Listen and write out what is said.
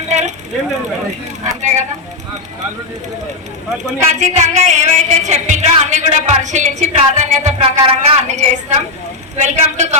అంతే కదా. ఖచ్చితంగా ఏవైతే చెప్పిండ్రో అన్ని కూడా పరిశీలించి ప్రాధాన్యత ప్రకారంగా అన్ని చేస్తాం. Welcome to.